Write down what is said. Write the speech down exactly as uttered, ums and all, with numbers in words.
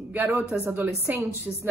Garotas adolescentes,